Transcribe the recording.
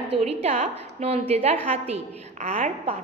দড়িটা নন্তেদার হাতে আর।